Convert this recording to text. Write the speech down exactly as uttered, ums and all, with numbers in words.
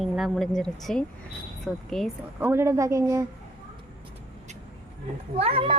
முடிஞ்சிருச்சு. சூட்கேஸ். உங்களோட பேக் எங்கே?